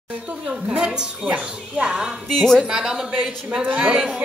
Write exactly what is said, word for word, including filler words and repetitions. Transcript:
Tom Yam Met schort. Ja. Ja. Die is het maar dan een beetje met eigen.